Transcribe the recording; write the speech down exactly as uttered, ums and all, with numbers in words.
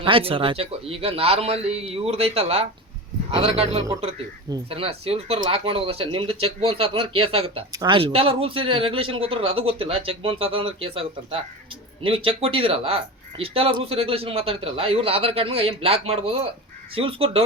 ಆಯ್ತು ಸರ್, ಆಯ್ತು. ಚೆಕ್ ಈಗ ನಾರ್ಮಲ್ ಈಗ ಇವ್ರದೈತಲ್ಲ, ಆಧಾರ್ ಕಾರ್ಡ್ ಮೇಲೆ ಕೊಟ್ಟಿರ್ತೀವಿ, ಸರಿನಾ? CIBIL score lock ಮಾಡ್ಬೋದು ಅಷ್ಟೇ. ನಿಮ್ದು ಚೆಕ್ ಬೌನ್ಸ್ ಆತಂದ್ರೆ ಕೇಸ್ ಆಗುತ್ತಾ. ಆಯ್ತು. ಇಷ್ಟೆಲ್ಲ ರೂಲ್ಸ್ ರೆಗ್ಯುಲೇಷನ್ ಗೊತ್ತಿರ ಅದು ಗೊತ್ತಿಲ್ಲ, ಚೆಕ್ ಬೌನ್ಸ್ ಆತಂದ್ರೆ ಕೇಸ್ ಆಗುತ್ತಂತ. ನಿಮಗೆ ಚೆಕ್ ಕೊಟ್ಟಿದಿರಲ್ಲ, ಇಷ್ಟೆಲ್ಲ ರೂಲ್ಸ್ ರೆಗ್ಯುಲೇಷನ್ ಮಾತಾಡ್ತಿರಲ್ಲ, ಇವ್ರದ್ದು ಆಧಾರ್ ಕಾರ್ಡ್ ಮ್ಯಾಗ ಏನ್ ಬ್ಲಾಕ್ ಮಾಡ್ಬೋದು, CIBIL score down.